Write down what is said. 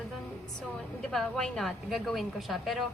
So, di ba, why not? Gagawin ko siya. Pero,